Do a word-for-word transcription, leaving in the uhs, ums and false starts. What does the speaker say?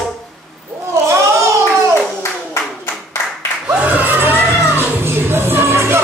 Oh!